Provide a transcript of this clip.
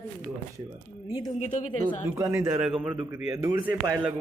दो आशीर्वाद। नहीं दूंगी तो भी तेरे साथ। दुकान नहीं जा रहा, कमर दुख रही है, दूर से पाए लगो।